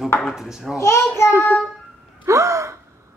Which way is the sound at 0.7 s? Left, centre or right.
Left.